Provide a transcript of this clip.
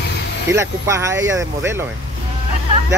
Y la cupaja a ella de modelo, ¿eh?